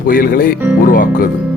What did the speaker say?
புயல்களை உருவாக்குவது.